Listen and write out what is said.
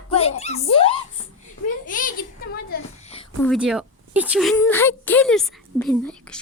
Böyle git. İyi gittim hadi. Bu video 3000 like gelirse benim yakışıklı.